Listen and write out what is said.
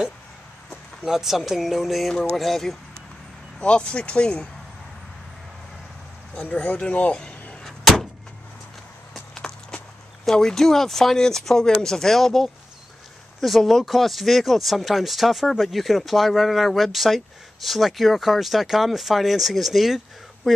Not something no name or what have you. Awfully clean. Underhood and all. Now we do have finance programs available. This is a low-cost vehicle. It's sometimes tougher, but you can apply right on our website, selecteurocars.com, if financing is needed. We